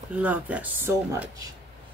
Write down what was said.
Love that so much.